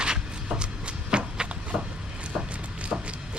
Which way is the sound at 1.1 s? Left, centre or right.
Right.